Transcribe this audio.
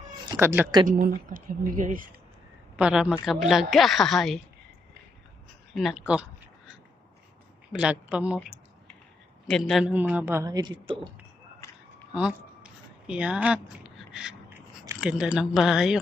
Lakad-lakad muna kami, guys. Para maka-vlog. Ay. Nako. Vlog pa more. Ganda ng mga bahay dito. Oh. Yan. Ganda ng bahay.